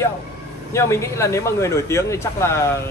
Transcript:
Nhưng mà mình nghĩ là nếu mà người nổi tiếng thì chắc là.